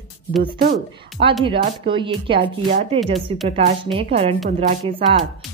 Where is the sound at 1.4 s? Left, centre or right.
Centre.